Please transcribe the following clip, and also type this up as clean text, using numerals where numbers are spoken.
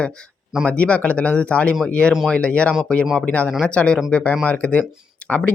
நம்ம தீபா கழுத்துல வந்து தாலி ஏறுமோ இல்லை ஏறாமல் போயிருமோ அப்படின்னு அதை நினச்சாலே ரொம்ப பயமாக இருக்குது. அப்படி.